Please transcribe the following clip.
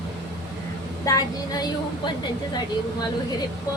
दाजीना येऊन पण त्यांच्यासाठी रुमाल वगैरे.